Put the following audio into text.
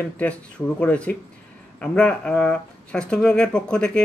Test শুরু করেছি। আমরা স্বাস্থ্য বিভাগের পক্ষ থেকে।